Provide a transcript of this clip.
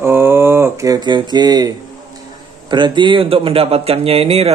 Oh, oke. Berarti untuk mendapatkannya ini